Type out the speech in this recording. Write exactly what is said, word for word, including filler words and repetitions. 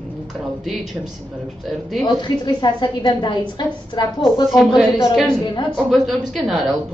ვუკრავდი, ჩემს სიმღერებს ვწერდი. ოთხი წლის ასაკიდან დაიწყეთ სწრაფო უკვე კომპოზიტორობისკენაც? კომპოზიტორობისკენ არა.